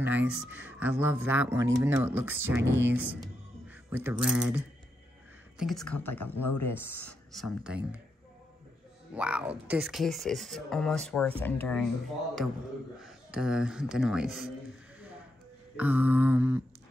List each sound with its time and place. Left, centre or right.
0.0 s speech: centre
5.9 s speech: left
7.6 s speech: centre
9.1 s speech: centre
13.0 s speech: centre
15.7 s speech: centre